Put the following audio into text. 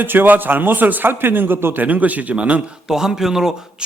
죄와 잘못을 살피는 것도 되는 것이지만은 또 한편으로.